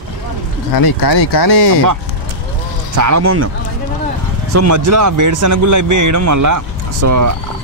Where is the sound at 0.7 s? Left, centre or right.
Left.